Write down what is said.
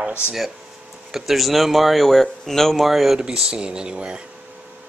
Yep. But there's no Mario to be seen anywhere.